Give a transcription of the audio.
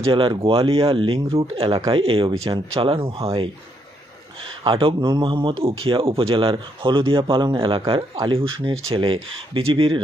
জেলার গোয়ালিয়া লিংরুট এলাকায় এই অভিযান চালানো হয়। আটক নূর মোহাম্মদ উখিয়া উপজেলার হলদিয়া পালং এলাকার আলী হোসেনের ছেলে। বিজিবির।